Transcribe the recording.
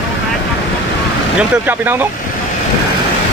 ខ្ញុំទើបចាប់ពីនោះ។